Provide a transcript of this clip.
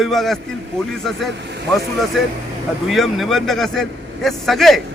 विभाग असतील, पोलीस असेल, महसूल असेल, दुय्यम निबंधक असेल, हे सगळे.